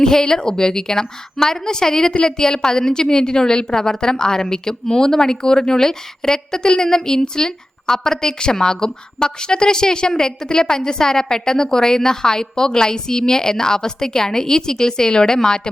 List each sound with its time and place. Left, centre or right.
0.0 s a woman's voice: left